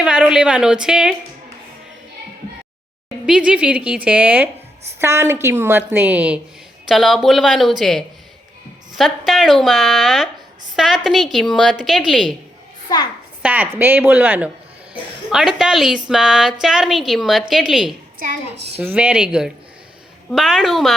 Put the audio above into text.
વારો લેવાનો છે. બીજી ફિરકી છે સ્થાન કિંમતની. ચલો, બોલવાનું છે. 97માં 7ની કિંમત કેટલી? 7. 7. બે બોલવાનો. 48માં 4ની કિંમત કેટલી? 40. Very good. 92માં.